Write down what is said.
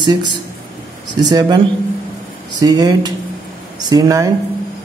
6, C7, C8, C9।